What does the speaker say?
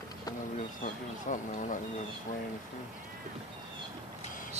I know we gotta start doing something or we're not gonna be able to fillet any fish.